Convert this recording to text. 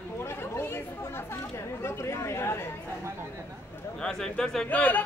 Centre centre.